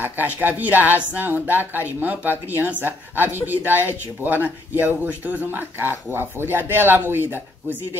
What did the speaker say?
A casca vira ração, dá carimã pra criança. A bebida é tiborna e é o gostoso macaco. A folha dela moída, cozida.